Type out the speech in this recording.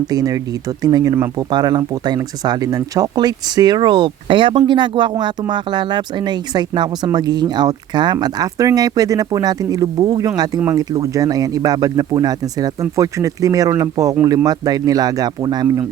Container dito. Tingnan nyo naman po, para lang po tayo nagsasalin ng chocolate syrup. Ay habang ginagawa ko nga ito, mga kalalabs, ay na-excite na ako sa magiging outcome. At after nga ay pwede na po natin ilubog yung ating mga itlog dyan. Ayan, ibabad na po natin sila. At unfortunately, meron lang po akong limat dahil nilaga po namin yung